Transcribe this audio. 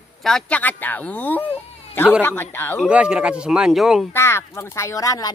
Cocok atau? Cocok atau? Enggak, segera kasih semanjung. Tak, bang sayuran lah.